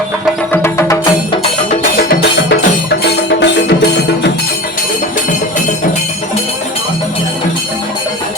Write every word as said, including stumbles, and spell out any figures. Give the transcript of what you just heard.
(no speech)